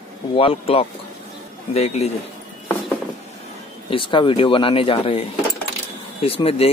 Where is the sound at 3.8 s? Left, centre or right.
Left.